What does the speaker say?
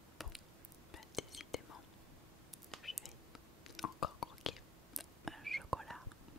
Bon, bah décidément, je vais encore croquer un chocolat.